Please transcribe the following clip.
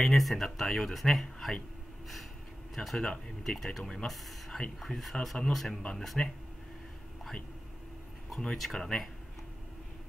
熱戦だったようですね。はい。じゃあそれでは見ていきたいと思います。はい、藤沢さんの旋盤ですね。はい。この位置からね。